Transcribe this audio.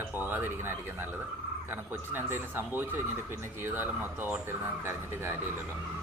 പോകാതിരിക്കണമായിരിക്കും നല്ലത്. കാരണം കൊച്ചിന് എന്തെങ്കിലും സംഭവിച്ചു കഴിഞ്ഞിട്ട് പിന്നെ ജീവിതകാലം മൊത്തം ഓർത്തിരുന്ന് കരഞ്ഞിട്ട് കാര്യമില്ലല്ലോ.